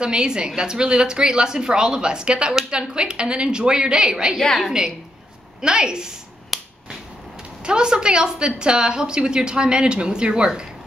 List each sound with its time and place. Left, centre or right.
0.0 s a woman's voice: centre
5.6 s a woman's voice: centre
6.5 s finger snapping: centre
7.6 s a woman's voice: centre